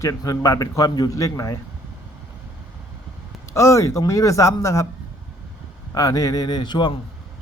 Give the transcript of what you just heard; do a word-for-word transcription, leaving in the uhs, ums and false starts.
เจ็ดหมื่นบาทบิตคอยน์อยู่เลขไหน เอ้ย ตรงนี้ด้วยซ้ำนะครับ อ่า นี่นี่นี่ช่วง